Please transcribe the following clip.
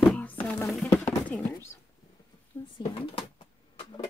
Okay, so let me get the containers. You'll see them.